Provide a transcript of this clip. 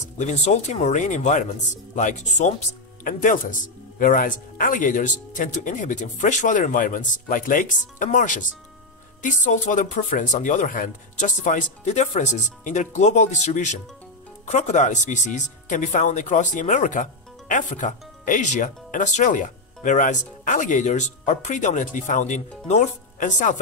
live in salty marine environments like swamps and deltas, whereas alligators tend to inhabit in freshwater environments like lakes and marshes. This saltwater preference, on the other hand, justifies the differences in their global distribution. Crocodile species can be found across the America, Africa, Asia, and Australia, whereas alligators are predominantly found in North and South.